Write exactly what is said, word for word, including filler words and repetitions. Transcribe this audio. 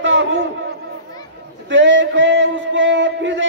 हूँ, देखो उसको भी।